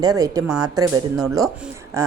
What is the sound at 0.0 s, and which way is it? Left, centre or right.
Speech, centre.